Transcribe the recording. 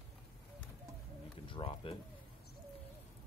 And you can drop it.